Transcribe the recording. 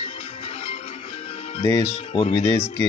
देश और विदेश के।